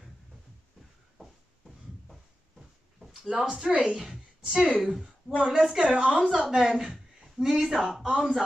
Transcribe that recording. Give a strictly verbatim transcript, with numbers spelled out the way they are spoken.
Last three, two, one. Let's go. Arms up then. Knees up, arms up.